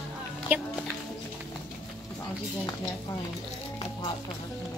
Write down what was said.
Yep. Because Auntie Jen can't find a pot for her.